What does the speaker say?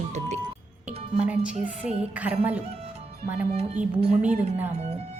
ఉంటుంది. మనం చేసే కర్మలు, మనము ఈ భూమి మీద ఉన్నాము.